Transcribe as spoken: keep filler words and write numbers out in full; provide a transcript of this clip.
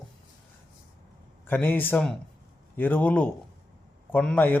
కనీసం ఎరువులు కొన్న.